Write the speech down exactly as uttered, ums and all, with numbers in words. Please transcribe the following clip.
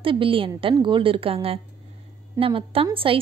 Billion ton gold இருக்காங்க. நம்ம தம் size.